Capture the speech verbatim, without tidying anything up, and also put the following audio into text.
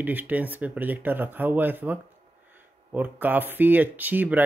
Distance पे projector रखा हुआ है इस वक्त और काफ़ी अच्छी ब्राइट।